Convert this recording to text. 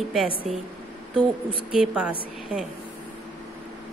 पैसे तो उसके पास हैं।